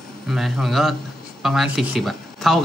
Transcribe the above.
ใช่ไหมมันก็ประมาณ40อะเท่า